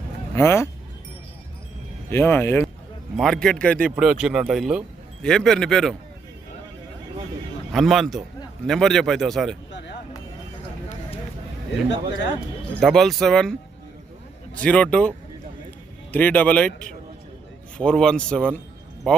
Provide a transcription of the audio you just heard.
ఏమా ఏం మార్కెట్కి అయితే ఇప్పుడే వచ్చిండ్రంట ఇల్లు. ఏం పేరు నీ పేరు? హనుమంత్. నెంబర్ చెప్పు అయితే ఒకసారి. 7702388417.